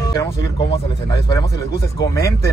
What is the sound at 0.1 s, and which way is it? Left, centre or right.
Speech, centre.